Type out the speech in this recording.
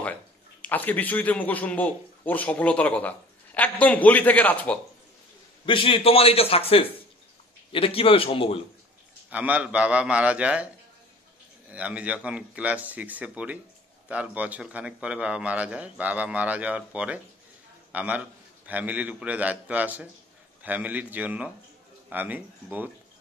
হয়। আজকে বিশ্বজিতের মুখে শুনবো ওর সফলতার কথা, একদম গলি থেকে রাজপথ। বিশ্বজিৎ, তোমার এইটা সাকসেস, এটা কিভাবে সম্ভব হলো? আমার বাবা মারা যায় আমি যখন ক্লাস 6-এ পড়ি, তার বছর খানেক পরে বাবা মারা যায়। বাবা মারা যাওয়ার পরে আমার ফ্যামিলির উপরে দায়িত্ব আসে। ফ্যামিলির জন্য আমি বহুত।